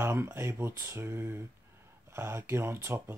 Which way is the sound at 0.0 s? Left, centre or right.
Right.